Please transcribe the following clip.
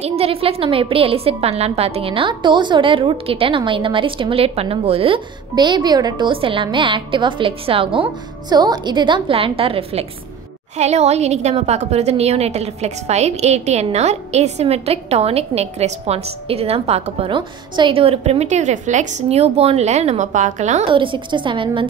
இந்த ரிஃப்ளெக்ஸ் நம்ம எப்படி எலிசிட் பண்ணலான்னு பார்த்தீங்கன்னா, டோஸோட ரூட் கிட்ட நம்ம இந்த மாதிரி ஸ்டிமுலேட் பண்ணும்போது பேபியோட டோஸ் எல்லாமே ஆக்டிவாக ஃப்ளெக்ஸ் ஆகும். ஸோ இதுதான் plantar reflex. Hello all, இன்றைக்கி நம்ம பார்க்க போகிறது neonatal reflex 5 ATNR asymmetric tonic neck response இதுதான் பார்க்க போகிறோம். ஸோ இது ஒரு primitive reflex, new பார்னில் நம்ம பார்க்கலாம். ஒரு 6 to 7 months.